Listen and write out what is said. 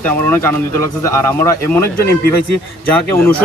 আমার অনেক আনন্দিত লাগছে। আর আমরা এমন একজন এমপি পাইছি যাকে অনুসরণ।